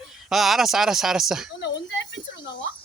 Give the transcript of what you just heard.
아, 알았어, 알았어, 알았어. 너네 언제 햇빛으로 나와?